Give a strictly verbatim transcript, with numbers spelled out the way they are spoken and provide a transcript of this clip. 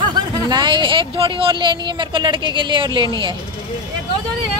नहीं, एक जोड़ी और लेनी है मेरे को, लड़के के लिए और लेनी है। ये दो जोड़ी है।